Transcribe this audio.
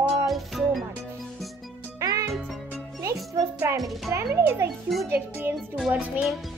All so much. And next was primary. Primary is a huge experience towards me.